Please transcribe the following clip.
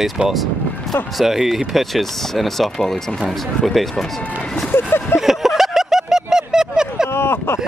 Baseballs. So he pitches in a softball league sometimes with baseballs.